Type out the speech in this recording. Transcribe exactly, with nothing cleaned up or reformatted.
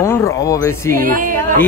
Un robo, ve, sí. Y